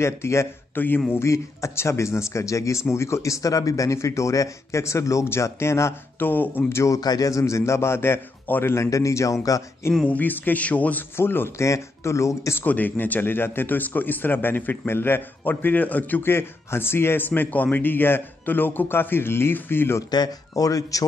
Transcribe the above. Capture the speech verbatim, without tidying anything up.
रहती है तो ये मूवी अच्छा बिजनेस कर जाएगी। इस मूवी को इस तरह भी बेनिफिट हो रहा है कि अक्सर लोग जाते हैं ना, तो जो कायदे आज़म जिंदाबाद है और लंदन नहीं जाऊंगा, इन मूवीज़ के शोज़ फुल होते हैं तो लोग इसको देखने चले जाते हैं, तो इसको इस तरह बेनिफिट मिल रहा है। और फिर क्योंकि हंसी है इसमें, कॉमेडी है, तो लोगों को काफ़ी रिलीफ फील होता है और।